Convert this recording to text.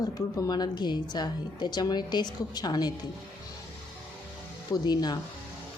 भरपूर प्रमाणात घ्यायचा आहे, त्याच्यामुळे टेस्ट खूप छान येते. पुदिना.